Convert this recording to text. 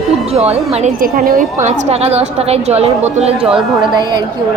জল, মানে যেখানে ওই 5 টাকা 10 টাকায় জলের বোতলে জল ভরে দেয় আর কি ওরা।